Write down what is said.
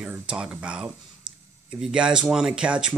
Or talk about. If you guys want to catch